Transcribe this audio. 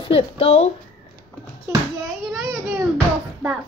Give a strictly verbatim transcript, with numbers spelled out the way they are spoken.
Flip doll. T J, you know you're doing both back.